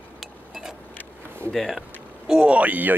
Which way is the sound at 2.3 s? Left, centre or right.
Centre.